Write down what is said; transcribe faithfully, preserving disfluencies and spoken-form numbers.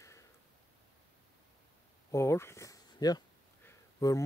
Or yeah, were.